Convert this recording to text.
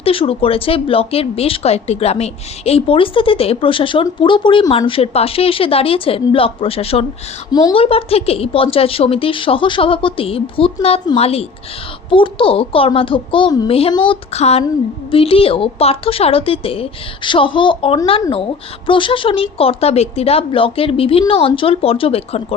শুরু করেছে ব্লকের বেশ কয়েকটি গ্রামে। এই পরিস্থিতিতে প্রশাসন পুরোপুরি মানুষের পাশে এসে দাঁড়িয়েছেন ব্লক প্রশাসন। মঙ্গলবার থেকেই পঞ্চায়েত সমিতির সহসভাপতি ভূতনাথ মালিক, পূর্ত কর্মাধ্যক্ষ মেহমুদ খান, বিডিও পার্থসারথীতে সহ অন্যান্য প্রশাসনিক কর্তা ব্যক্তিরা ব্লকের বিভিন্ন অঞ্চল পর্যবেক্ষণ।